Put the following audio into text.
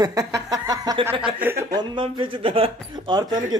Ondan peçete var. Artanı.